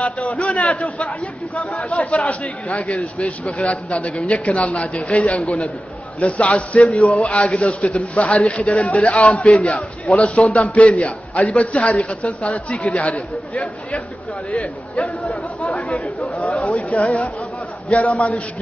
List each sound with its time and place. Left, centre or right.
0.0 s a man's voice: left
15.6 s a man's voice: left